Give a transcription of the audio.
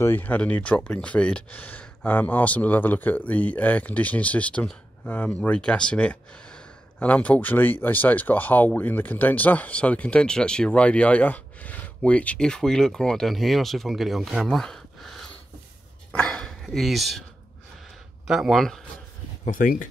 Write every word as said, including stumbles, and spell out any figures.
Had a new drop link fitted. Um, asked them to have a look at the air conditioning system, um, regassing it, and unfortunately they say it's got a hole in the condenser. So the condenser is actually a radiator, which if we look right down here, I'll see if I can get it on camera, is that one, I think.